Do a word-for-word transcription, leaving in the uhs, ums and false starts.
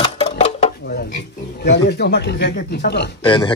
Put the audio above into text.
Olha aí. E ali eles tem uma máquina de sabe lá? É, né?